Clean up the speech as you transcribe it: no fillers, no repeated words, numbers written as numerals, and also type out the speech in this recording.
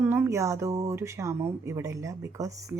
ഒന്നും യാതൊരു ക്ഷാമവും ഇവിടെ ഇല്ല. Because.